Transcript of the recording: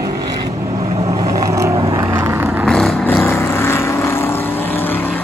(no speech)